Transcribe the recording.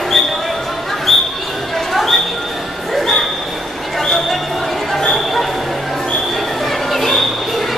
上映中のピンクの超魔人スーパー。見たお友達もいると思うけど、絶対見てね。